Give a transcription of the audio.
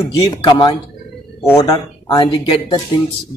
Give command, order and get the things.